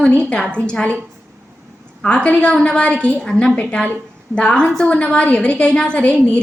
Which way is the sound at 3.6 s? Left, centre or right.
Left.